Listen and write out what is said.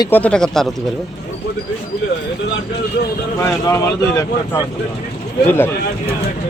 কত টাকা তার হতে পারবে? নর্মালি 2 লাখ টাকা। 2 লাখ।